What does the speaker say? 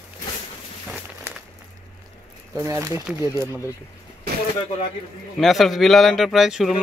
তো আমি অ্যাড্রেসটি দিয়ে দিই আপনাদেরকে। Messrs Bilal enterprise, showroom.